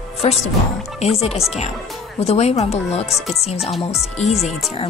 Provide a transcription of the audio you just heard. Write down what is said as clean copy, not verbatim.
First of all, is it a scam? With the way Rumble looks, it seems almost easy to earn